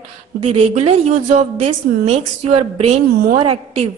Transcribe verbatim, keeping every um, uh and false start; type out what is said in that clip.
The regular use of this makes your brain more active.